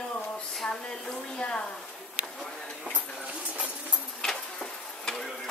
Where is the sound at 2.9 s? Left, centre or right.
Right.